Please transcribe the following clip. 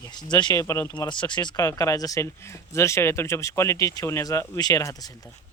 जर शेळीपालन तुम्हाला सक्सेस करायचं असेल, जर शेळी तुमच्यापाशी क्वालिटी ठेवण्याचा विषय राहत असेल तर.